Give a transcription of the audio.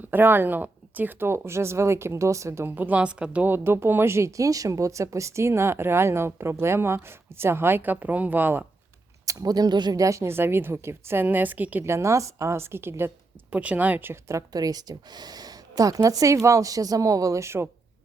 Реально, ті, хто вже з великим досвідом, будь ласка, допоможіть іншим, бо це постійна реальна проблема, ця гайка промвала. Будемо дуже вдячні за відгуки. Це не скільки для нас, а скільки для починаючих трактористів. Так, на цей вал ще замовили, що